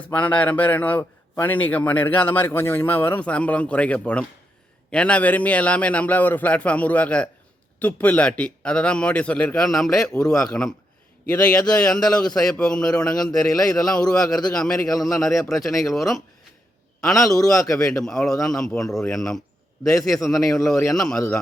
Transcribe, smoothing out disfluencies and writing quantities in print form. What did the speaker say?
12,000 பேர் என்ன பணி நீக்கம் பண்ணியிருக்கு. அந்த மாதிரி கொஞ்சம் கொஞ்சமாக வரும், சம்பளம் குறைக்கப்படும். ஏன்னா வெறுமையாக எல்லாமே நம்மளா ஒரு பிளாட்ஃபார்ம் உருவாக்க துப்பு இல்லாட்டி, அதை தான் மோடி சொல்லியிருக்காரு, நம்மளே உருவாக்கணும். இதை எந்த அளவுக்கு செய்ய போகும் நிறுவனங்கள்னு தெரியல. இதெல்லாம் உருவாக்குறதுக்கு அமெரிக்காவில தான் நிறையா பிரச்சனைகள் வரும். ஆனால் உருவாக்க வேண்டும், அவ்வளோதான் நம் போன்ற ஒரு எண்ணம், தேசிய சிந்தனை உள்ள ஒரு எண்ணம் அதுதான்.